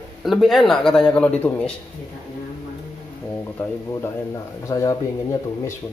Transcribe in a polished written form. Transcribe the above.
Lebih enak katanya kalau ditumis. Ya, tak nyaman. Oh, kata ibu udah enak. Saya pinginnya tumis, Bun.